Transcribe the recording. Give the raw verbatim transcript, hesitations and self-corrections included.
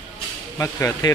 มะเขือเทศ